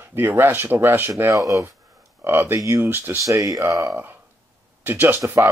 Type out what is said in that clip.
The irrational rationale of they use to say, to justify